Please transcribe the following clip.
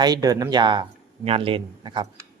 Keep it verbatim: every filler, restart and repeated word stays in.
เดินน้ำยางานเลนนะครับ